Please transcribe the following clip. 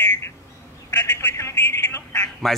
Pra depois você não vir encher meu saco. Mas